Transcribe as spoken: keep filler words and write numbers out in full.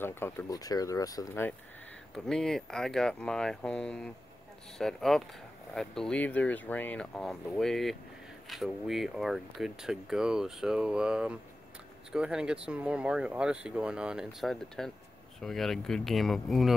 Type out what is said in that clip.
Uncomfortable chair the rest of the night. But me, I got my home set up. I believe there is rain on the way, so we are good to go. So um, let's go ahead and get some more Mario Odyssey going on inside the tent. So we got a good game of Uno.